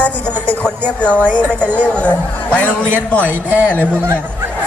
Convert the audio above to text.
ที่จะมันเป็นคนเรียบร้อยไม่จะเรื่องเลย ไปโรงเรียนบ่อยแน่เลยมึงเนี่ย